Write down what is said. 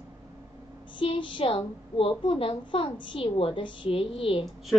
先生，我不能放弃我的学业。